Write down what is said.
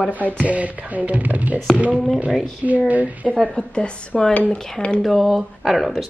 What if I did kind of this moment right here? If I put this one, the candle, I don't know, there's